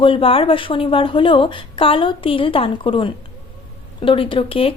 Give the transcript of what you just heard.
মঙ্গলবার বা শনিবার হলেও কালো তিল দান করুন। দরিদ্রকে।